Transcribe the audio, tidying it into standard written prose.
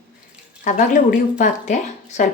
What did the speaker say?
ಆವಾಗಲೇ ಹುಡಿ ಉಪ್ಪು ಹಾಕ್ತೆ ಸ್ವಲ್ಪ.